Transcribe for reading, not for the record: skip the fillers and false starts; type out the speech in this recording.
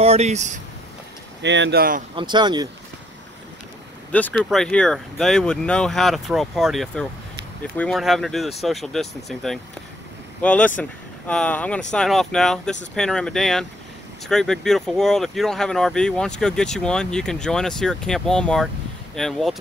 Parties, and I'm telling you, this group right here, they would know how to throw a party if we weren't having to do the social distancing thing. Well, listen, I'm going to sign off now. This is Panorama Dan. It's a great big beautiful world. If you don't have an RV, why don't you go get you one? You can join us here at Camp Walmart in Walter.